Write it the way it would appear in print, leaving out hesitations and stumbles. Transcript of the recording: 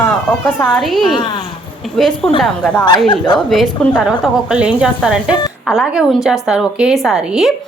ఒకసారి వేసుకుంటాం కదా ఆయిల్లో, వేసుకున్న తర్వాత ఒక్కొక్కళ్ళు ఏం చేస్తారంటే అలాగే ఉంచేస్తారు ఒకేసారి.